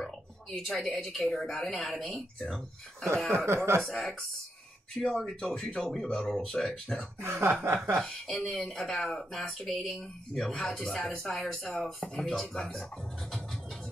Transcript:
You tried to educate her about anatomy, Yeah. about oral sex. She told me about oral sex now. And then about masturbating, how Yeah, we talked to about that. satisfy herself and reach a We talked about climax. that.